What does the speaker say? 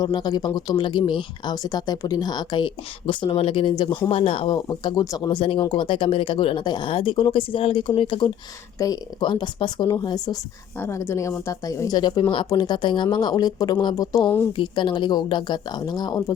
Na kagi panggutom lagi mi. Aw si tatay po din ha kay gusto naman lagi ninjag mahumana aw magkagod sa kuno sa ningon ko nga tay kami ri kagod ana tay, ah di kuno kay si lagi kuno kagod kay kuan paspas kuno. Jesus, ara gid ning among tatay oy. Jadi po mga apo ni tatay nga mga ulit pod og mga butong gikan nangaligo og dagat, aw nangaon pod.